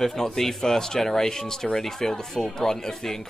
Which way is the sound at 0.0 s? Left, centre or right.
Centre.